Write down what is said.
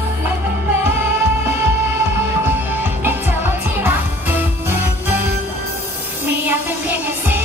อยากเป็นเรียกเธอว่าที่รัก ไม่อยากเป็นเพียงแค่